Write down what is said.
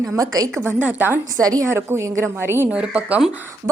நம்ம கைக்கு வந்தா தான் சரியா இருக்கும் என்கிற மாதிரி இன்னொரு பக்கம்.